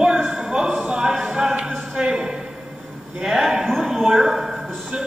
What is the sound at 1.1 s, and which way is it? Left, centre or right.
Music, centre.